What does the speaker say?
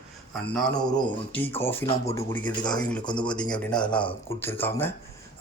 And நானும் அவரும் tea காஃபிலாம் போட்டு குடிக்கிறதுக்காக எங்களுக்கு வந்து பார்த்திங்க அப்படின்னா அதெல்லாம் கொடுத்துருக்காங்க.